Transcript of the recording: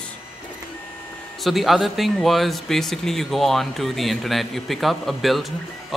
So the other thing was basically you go on to the internet, you pick up a build.